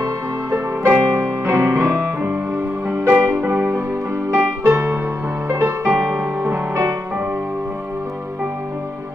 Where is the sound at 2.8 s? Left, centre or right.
Right.